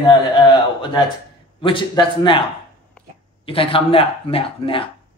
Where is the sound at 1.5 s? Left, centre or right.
Centre.